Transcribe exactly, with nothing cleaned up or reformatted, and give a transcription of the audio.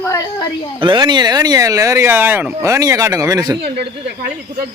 அந்த ஏணியை ஏணியை ஏறி ஆகணும். ஏணியை காட்டுங்க வெனிசன். எடுத்து இதை கழுவி.